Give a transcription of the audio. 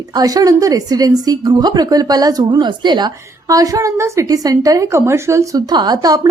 Ashanand residency गृह प्रकल्पाला जोडून असलेला आशानंद सिटी सेंटर हे कमर्शियल सुद्धा आता आपण.